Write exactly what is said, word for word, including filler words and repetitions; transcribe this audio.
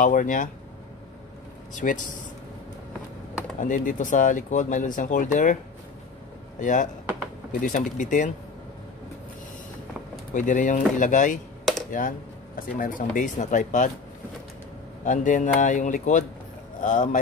Power niya, switch. And then dito sa likod, mayroon siyang holder. Kaya pwede siyang bitbitin. Pwede rin yung ilagay. Yan, kasi mayroon siyang base na tripod. And then uh, yung likod, uh, may